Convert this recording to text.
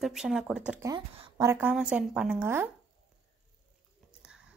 டிஸ்கிரிப்ஷனில் கொடுத்துருக்கேன், மறக்காமல் சென்ட் பண்ணுங்கள்.